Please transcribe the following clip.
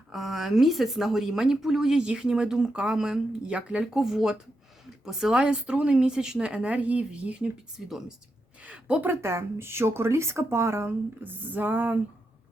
Місяць на горі маніпулює їхніми думками, як ляльковод, посилає струни місячної енергії в їхню підсвідомість. Попри те, що королівська пара за